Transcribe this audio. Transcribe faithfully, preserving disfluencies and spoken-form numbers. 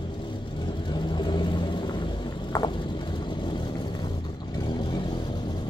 (no speech)